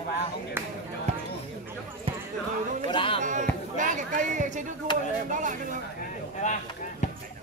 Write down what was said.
Có đá không? Đá cái cây trên nước thua em đá lại cái được.